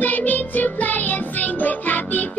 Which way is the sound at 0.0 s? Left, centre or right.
Left.